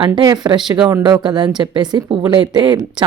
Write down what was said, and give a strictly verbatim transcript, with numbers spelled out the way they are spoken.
అంటే ఫ్రెష్గా ఉండవు కదా అని చెప్పేసి పువ్వులైతే.